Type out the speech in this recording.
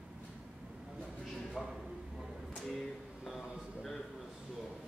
Напишани како? И се пријавивме со